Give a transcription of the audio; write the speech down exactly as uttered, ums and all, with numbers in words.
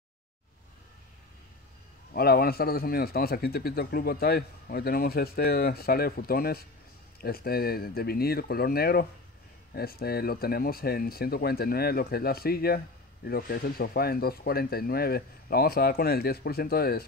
Hola, buenas tardes amigos, estamos aquí en Tepito Club Otay. Hoy tenemos este sala de futones este, de, de vinil color negro. Este, lo tenemos en ciento cuarenta y nueve lo que es la silla y lo que es el sofá en doscientos cuarenta y nueve. Lo vamos a dar con el diez por ciento de descuento.